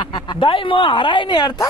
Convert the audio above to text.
दाइ म हराएँ नि हेर त।